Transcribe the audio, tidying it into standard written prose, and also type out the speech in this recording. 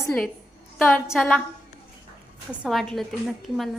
असले तर चला, कसं वाटलं ते नक्की मला.